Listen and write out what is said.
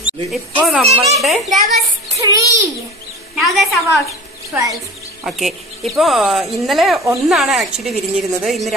ഇപ്പോ നമ്മളുടെ There was 3. Now there's about 12. Okay, ഇപ്പോ ഇന്നലെ ഒന്നാണ് ആക്ച്വലി വിരിഞ്ഞിരുന്നത്. ഇന്ന്.